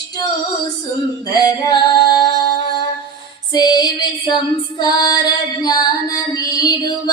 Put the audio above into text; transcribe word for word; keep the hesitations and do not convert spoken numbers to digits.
ಎಷ್ಟು ಸುಂದರ. ಸೇವೆ, ಸಂಸ್ಕಾರ, ಜ್ಞಾನ ನೀಡುವ.